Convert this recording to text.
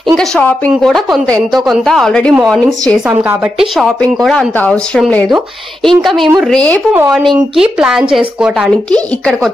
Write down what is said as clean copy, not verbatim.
ఇంకా షాపింగ్ కూడా కొంత ఎంతో కొంత ఆల్రెడీ మార్నింగ్స్ చేసాం కాబట్టి షాపింగ్ కూడా అంత అవసరం లేదు. ఇంకా మేము రేపు మార్నింగ్ కి ప్లాన్ చేసుకోవటానికి ఇక్కడికి.